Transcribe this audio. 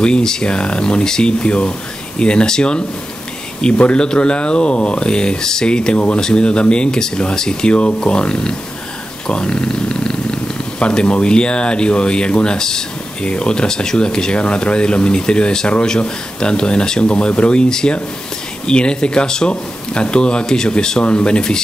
Provincia, municipio y de nación. Y por el otro lado, sí tengo conocimiento también que se los asistió con parte mobiliario y algunas otras ayudas que llegaron a través de los ministerios de Desarrollo, tanto de nación como de provincia. Y en este caso, a todos aquellos que son beneficiarios.